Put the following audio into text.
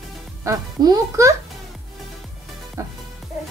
ആ, മൂക്ക്.